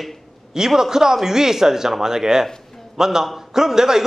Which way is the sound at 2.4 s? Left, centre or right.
Centre.